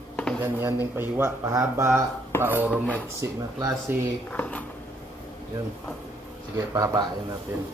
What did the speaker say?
Ganyan din pahiwa, pahaba, paoro maiksi na klase. Yun. Sige, pahabain natin.